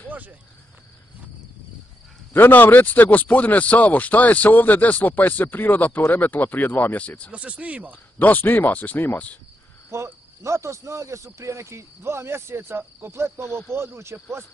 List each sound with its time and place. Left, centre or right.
0.1 s cricket: right
2.3 s speech: left
7.2 s speech: centre
8.2 s speech: left
9.8 s speech: right